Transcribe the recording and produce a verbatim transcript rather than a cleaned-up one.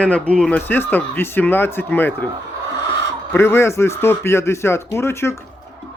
Мене було насеста вісімнадцять метрів. Привезли сто п'ятдесят курочок.